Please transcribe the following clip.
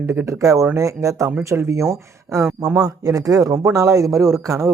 நின்றுக்கிட்டு இருக்க. உடனே இங்கே தமிழ்ச்செல்வியும் மாமா எனக்கு ரொம்ப நாளாக இது மாதிரி ஒரு கனவு.